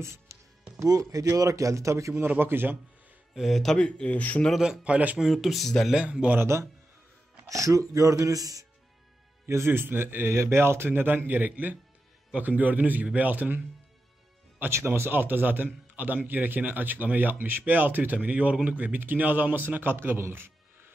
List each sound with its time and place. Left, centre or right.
0.0 s music: right
0.7 s speech: right
2.2 s speech: right
3.3 s speech: centre
3.7 s speech: left
4.8 s speech: right
5.3 s speech: centre
5.9 s speech: right
6.4 s a man's voice: right
7.4 s speech: right
9.5 s speech: right
10.3 s a man's voice: right
14.8 s a man's voice: right